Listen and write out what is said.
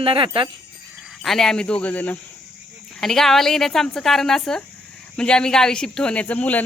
राहतात आणि आम्ही दोघं जण. आणि गावाला येण्याचं आमचं कारण असं म्हणजे आम्ही गावी शिफ्ट होण्याचं मुलांना.